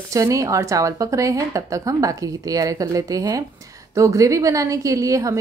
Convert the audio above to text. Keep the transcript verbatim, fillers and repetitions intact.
चने और चावल पक रहे हैं तब तक हम बाकी की तैयारी कर लेते हैं। तो ग्रेवी बनाने के लिए हमें।